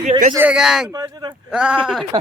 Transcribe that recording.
कशी आहे गँग?